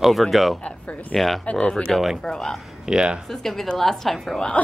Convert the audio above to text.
Overgo. At first. Yeah, we're overgoing. For a while. Yeah. So it's going to be the last time for a while.